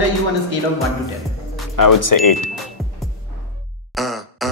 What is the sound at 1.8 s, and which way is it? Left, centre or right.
Speech, left.